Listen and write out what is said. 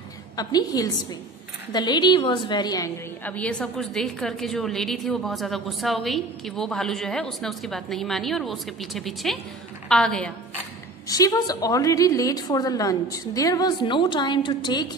अपनी हील्स पे। The lady was very angry. अब ये सब कुछ देख करके जो लेडी थी वो बहुत ज़्यादा गुस्सा हो गई कि वो भालू जो है उसने उसकी बात नहीं मानी और वो उसके पीछे पीछे आ गया। She was already late for the lunch. There was no time to take.